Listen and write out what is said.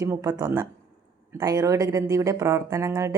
131. Thyroid ഗ്രന്ഥിയുടെ പ്രവർത്തനങ്ങളുടെ.